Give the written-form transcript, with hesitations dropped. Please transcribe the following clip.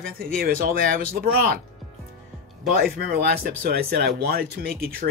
Anthony Davis. All they have is LeBron. But if you remember last episode, I said I wanted to make a trade.